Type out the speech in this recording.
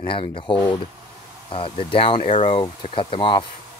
And having to hold the down arrow to cut them off.